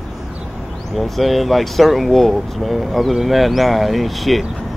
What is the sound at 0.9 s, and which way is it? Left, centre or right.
Speech, centre.